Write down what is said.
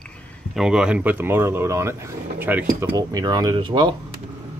And we'll go ahead and put the motor load on it. Try to keep the voltmeter on it as well.